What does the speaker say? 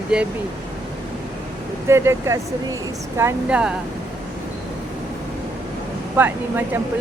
JB. Kita dekat Seri Iskandar. Tempat ni macam.